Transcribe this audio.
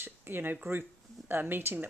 group meeting that